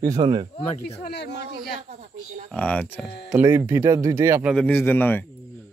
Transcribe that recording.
পিছনের। আচ্ছা, তাহলে এই ভিটা দুইটাই আপনাদের নিজেদের নামে?